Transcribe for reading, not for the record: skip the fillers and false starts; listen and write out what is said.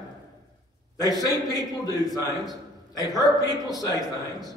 They've seen people do things. They've heard people say things.